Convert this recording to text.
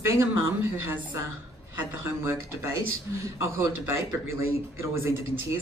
Being a mum who has had the homework debate, I'll call it debate, but really it always ended in tears.